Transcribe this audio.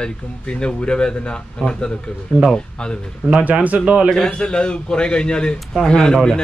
ആയിരിക്കും. പിന്നെ ഊരവേദന അങ്ങനത്തെ അതൊക്കെ വരും. ഉണ്ടാവും. അത് വരും. ഉണ്ടാവും ചാൻസ് ഉണ്ടോ അല്ലെങ്കിൽ? ചാൻസ് അല്ല, അത് കുറെ കഴിഞ്ഞാല് അങ്ങനെ ഉണ്ടാവില്ല. പിന്നെ.